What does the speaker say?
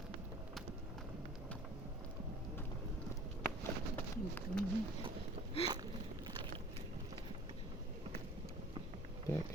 Так.